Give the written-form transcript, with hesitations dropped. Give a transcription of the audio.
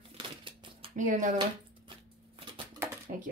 Let me get another one. Thank you.